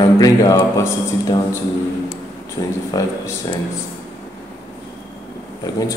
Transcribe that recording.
And bring our opacity down to 25%. We are going to